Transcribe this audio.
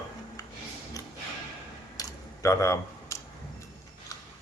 Tata.